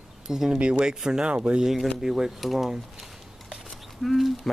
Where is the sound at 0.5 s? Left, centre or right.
Right.